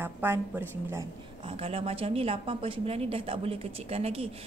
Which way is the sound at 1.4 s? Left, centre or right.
Right.